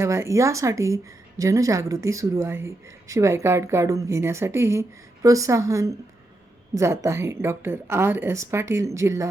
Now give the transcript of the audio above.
यासाठी जनजागृती सुरू आहे. शिवाय कार्ड काढून घेण्यासाठीही प्रोत्साहन जात आहे. Doctor RS Patil, जिल्हा.